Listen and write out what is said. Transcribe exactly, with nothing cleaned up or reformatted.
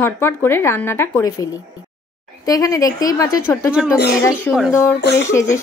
ঝটপট করে রান্নাটা করে ফেলি। তো এখানে দেখতেই পাচ্ছ ছোট্ট ছোট্ট মেয়েরা সুন্দর করে সেজে।